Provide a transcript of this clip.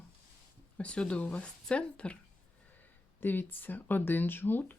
Ось сюди у вас центр. Дивіться, один жгут.